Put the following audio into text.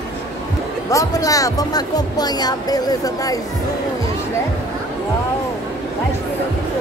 Vamos lá, vamos acompanhar a beleza das unhas, né? Uau, vai escolher o que.